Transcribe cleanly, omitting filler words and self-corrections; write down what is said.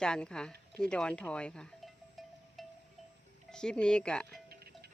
จันทร์ค่ะ ที่ดอนทอยค่ะ คลิปนี้กะ